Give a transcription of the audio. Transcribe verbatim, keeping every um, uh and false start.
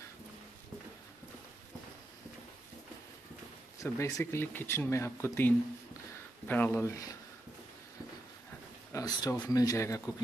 So basically kitchen में आपको तीन पैरेलल स्टोव मिल जाएगा कुकिंग।